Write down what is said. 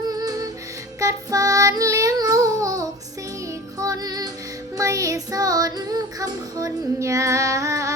กัดฟันเลี้ยงลูกสี่คน ไม่สนคำคนยา